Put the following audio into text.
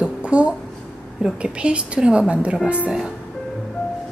넣고 이렇게 페이스트를 한번 만들어 봤어요.